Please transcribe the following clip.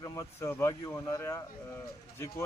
कार्यक्रमात सहभागी होणाऱ्या जे कोण.